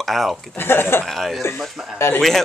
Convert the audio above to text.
Ow, get the light out of my eyes.